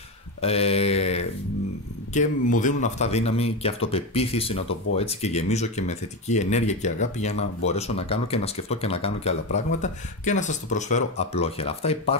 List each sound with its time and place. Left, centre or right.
0.4 s speech: centre